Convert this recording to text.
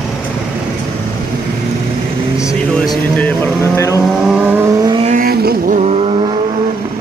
Silo de Silite de Palo Entero.